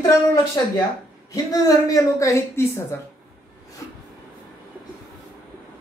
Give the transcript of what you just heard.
मित्रांनो लक्षात घ्या, हिंदू धर्मीय लोक आहेत 30,000.